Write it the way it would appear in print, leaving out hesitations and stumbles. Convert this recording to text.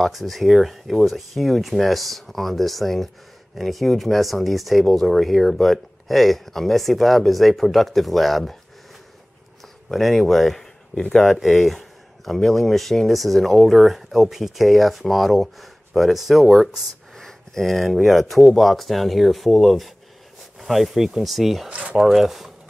Boxes here. It was a huge mess on this thing and a huge mess on these tables over here, but hey, a messy lab is a productive lab. But anyway, we've got a milling machine. This is an older LPKF model, but it still works. And we got a toolbox down here full of high frequency RF.